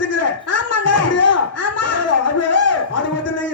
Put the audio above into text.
ஆமாங்க. அப்படியா? ஆமா. அது அறுபதுல.